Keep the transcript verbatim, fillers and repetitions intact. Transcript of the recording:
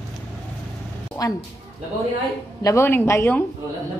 Kuan. Labaw ni ay. Labaw ning bayong. Oh, labaw.